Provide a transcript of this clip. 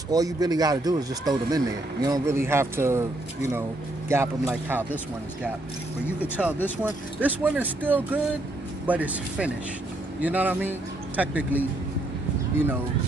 All you really got to do is just throw them in there. You don't really have to, you know, gap them like how this one is gapped. But you could tell this one is still good, but it's finished. You know what I mean? Technically, you know,